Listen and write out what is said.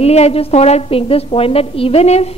I just thought I'd make this point that even if